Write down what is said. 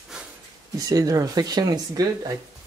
You see the reflection is good. I